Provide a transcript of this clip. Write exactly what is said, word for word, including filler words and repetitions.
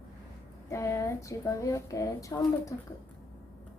네, 지금 이렇게 처음부터 끝.